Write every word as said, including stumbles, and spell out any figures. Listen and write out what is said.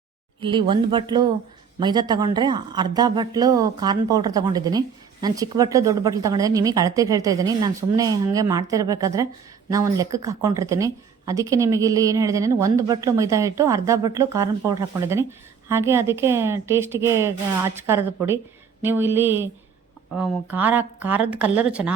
ಇಲ್ಲಿ ಒಂದು ಬಟ್ಲು ಮೈದಾ ತಗೊಂಡ್ರೆ ಅರ್ಧ ಬಟ್ಲು ಕಾರ್ನ್ ಪೌಡ್ರ್ ತೊಗೊಂಡಿದ್ದೀನಿ. ನಾನು ಚಿಕ್ಕ ಬಟ್ಲು, ದೊಡ್ಡ ಬಟ್ಲು ತೊಗೊಂಡಿದ್ದೀನಿ. ನಿಮಗೆ ಅಳತೆಗೆ ಹೇಳ್ತಾ ಇದ್ದೀನಿ. ನಾನು ಸುಮ್ಮನೆ ಹಾಗೆ ಮಾಡ್ತಿರ್ಬೇಕಾದ್ರೆ ನಾನು ಒಂದು ಲೆಕ್ಕಕ್ಕೆ ಹಾಕ್ಕೊಂಡಿರ್ತೀನಿ. ಅದಕ್ಕೆ ನಿಮಗೆ ಇಲ್ಲಿ ಏನು ಹೇಳಿದ್ದೀನಿ, ಒಂದು ಬಟ್ಲು ಮೈದಾ ಹಿಟ್ಟು, ಅರ್ಧ ಬಟ್ಲು ಕಾರ್ನ್ ಪೌಡ್ರ್ ಹಾಕ್ಕೊಂಡಿದ್ದೀನಿ. ಹಾಗೆ ಅದಕ್ಕೆ ಟೇಸ್ಟಿಗೆ ಅಚ್ಚ ಖಾರದ ಪುಡಿ. ನೀವು ಇಲ್ಲಿ ಖಾರ ಖಾರದ ಕಲ್ಲರು ಚೆನ್ನಾಗಿ.